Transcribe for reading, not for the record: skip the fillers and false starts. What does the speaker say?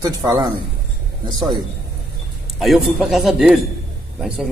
Tô te falando, não é só eu. Aí eu fui pra casa dele, lá em São